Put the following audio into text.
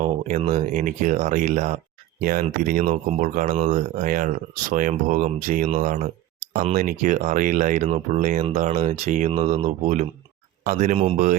എന്ന് എനിക്ക് അറിയില്ല. ഞാൻ തിരിഞ്ഞു നോക്കുമ്പോൾ കാണുന്നത് അയാൾ സ്വയംഭോഗം ചെയ്യുന്നതാണ്. അന്നെനിക്ക് അറിയില്ലായിരുന്നു പുള്ളി എന്താണ് ചെയ്യുന്നതെന്ന് പോലും. അതിനു മുമ്പ്.